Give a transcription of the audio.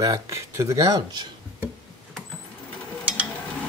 Back to the gouge.